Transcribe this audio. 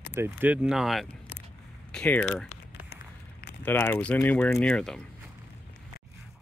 They did not care that I was anywhere near them.